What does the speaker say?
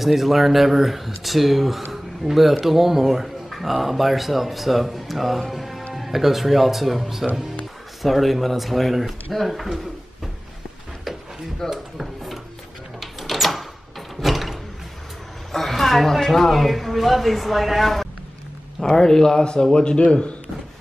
Just need to learn never to lift a lawnmower by yourself. So that goes for y'all too. So 30 minutes later. Hi, thank you. We love these late hours. All right, Eli, so what'd you do?